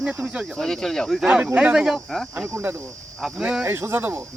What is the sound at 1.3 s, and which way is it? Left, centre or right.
Speech, centre.